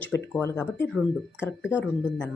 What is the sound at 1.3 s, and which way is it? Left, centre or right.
Speech, left.